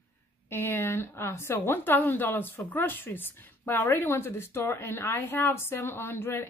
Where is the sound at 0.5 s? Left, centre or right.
Left.